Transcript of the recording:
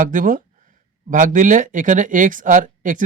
ভাগ দেব। ভাগ দিলে এখানে এক্স আর এক্স।